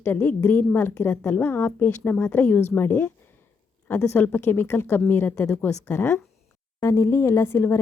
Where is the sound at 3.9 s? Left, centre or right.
Left.